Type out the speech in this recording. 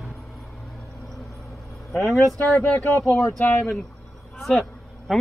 I'm going to start it back up one more time and set. I'm